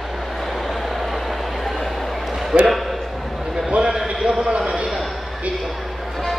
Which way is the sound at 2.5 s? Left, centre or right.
Right.